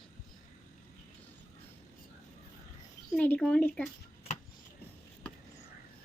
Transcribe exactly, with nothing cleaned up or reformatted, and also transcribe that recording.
ഇങ്ങനെ എഴുതിക്കൊണ്ടിരിക്കുക.